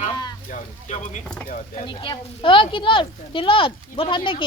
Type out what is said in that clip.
เจ้าบ่มี เออ กินโลด กินโลด บ่ทันได้กิน